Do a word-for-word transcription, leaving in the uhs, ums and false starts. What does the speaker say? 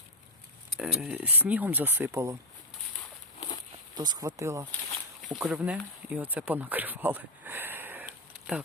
Е, Снігом засипало, то схватила укривне і оце понакривали. Так.